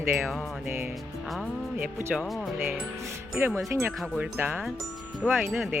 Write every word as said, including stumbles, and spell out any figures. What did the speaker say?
데요. 네. 아, 예쁘죠? 네. 이름은 생략하고 일단 이 아이는 네.